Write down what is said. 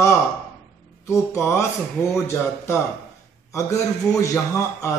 तो पास हो जाता। अगर वो यहाँ।